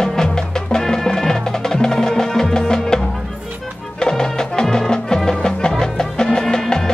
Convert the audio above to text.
(no speech)